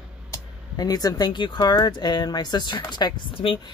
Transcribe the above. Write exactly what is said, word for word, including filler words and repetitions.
I need some thank you cards, and my sister texted me.